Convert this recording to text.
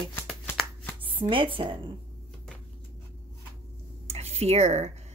Smitten. Fear.